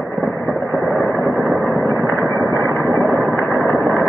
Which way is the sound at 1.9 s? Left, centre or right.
Right.